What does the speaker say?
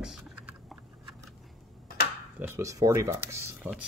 This was 40 bucks. Let's